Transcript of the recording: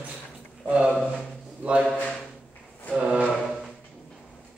Like.